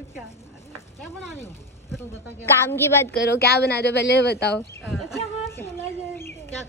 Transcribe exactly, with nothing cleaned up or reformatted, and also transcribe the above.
क्या बना रही हो तू बता क्या? काम की बात करो, क्या बना रहे हो पहले बताओ। अच्छा हाँ, सोलह जन। क्या?